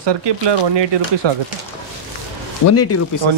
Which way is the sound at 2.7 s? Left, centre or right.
Left.